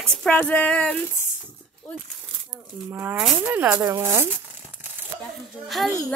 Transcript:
Next present. Mine, another one. Hello.